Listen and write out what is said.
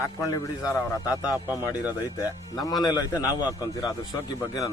ಹಾಕೊಳ್ಳಿ ಬಿಡಿ ಸರ್, ಅವರ ತಾತ ಅಪ್ಪ ಮಾಡಿರೋದೈತೆ, ನಮ್ಮ ಮನೇಲೂ ಐತೆ, ನಾವು ಹಾಕೊಂತೀರ. ಅದ್ರ ಶೋಕಿ ಬಗ್ಗೆ ನಾನು.